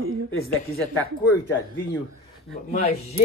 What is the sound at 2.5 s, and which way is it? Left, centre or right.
Speech, left.